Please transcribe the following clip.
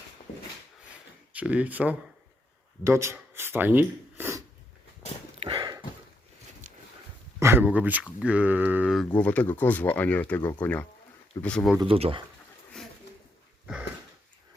Czyli co? Dodge w stajni. Mogła być głowa tego kozła, a nie tego konia. By pasował do Dodge'a.